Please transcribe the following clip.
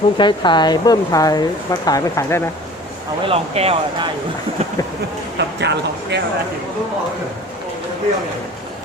ต้องใช้ถ่ายเบิ้มถ่ายมาขายไปขายได้นะ เอาไว้รองแก้วได้อยู่ ทำจานรองแก้วได้อยู่